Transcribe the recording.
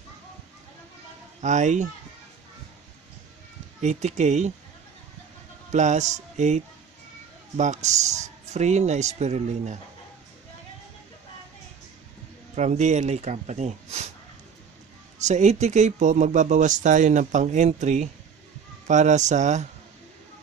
ay 80K plus 8 box free na spirulina from DLA Company. Sa 80K po, magbabawas tayo ng pang-entry para sa